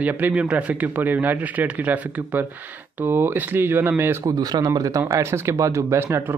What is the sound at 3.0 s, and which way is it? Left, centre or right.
Speech, right.